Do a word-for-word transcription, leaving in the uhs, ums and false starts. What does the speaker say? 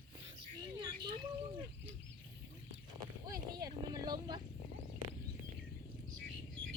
อุ้ยเฮียทำไมมันล้มวะ